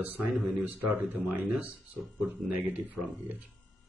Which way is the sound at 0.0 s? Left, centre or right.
Right.